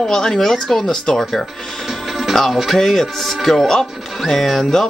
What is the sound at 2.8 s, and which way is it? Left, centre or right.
Speech, centre.